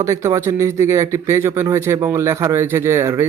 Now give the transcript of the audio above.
দেখতে পাচ্ছেন নিচ দিকে একটি পেজ ওপেন হয়েছে এবং লেখা রয়েছে যে